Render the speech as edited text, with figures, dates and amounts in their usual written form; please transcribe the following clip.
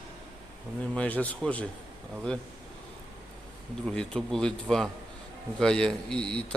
Вони майже схожі, але другі. То були два Гая і.